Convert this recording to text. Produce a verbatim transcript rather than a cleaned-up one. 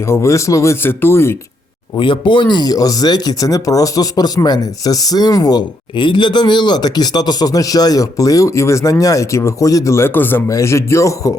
Його вислови цитують. У Японії озекі – це не просто спортсмени, це символ. І для Данила такий статус означає вплив і визнання, які виходять далеко за межі дьохо.